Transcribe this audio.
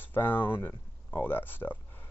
found and all that stuff.